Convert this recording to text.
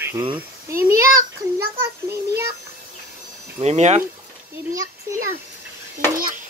May miyak! Ang lakas, may miyak. May miyak? May miyak sila. May miyak.